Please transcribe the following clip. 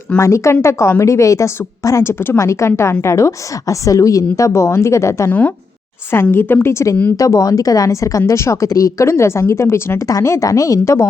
Manikanta comedy అయితే super అని చెప్పొచ్చు. మణికంఠ అంటాడు, అసలు ఎంత బాగుంది కదా తను, సంగీతం టీచర్ ఎంత బాగుంది కదా అనేసరికి అందరు షాక్ అవుతారు. ఎక్కడుందిరా సంగీతం టీచర్ అంటే తనే తనే ఎంత బాగుంది.